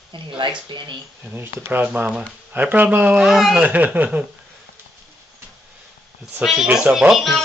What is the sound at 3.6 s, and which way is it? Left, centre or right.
Speech, right.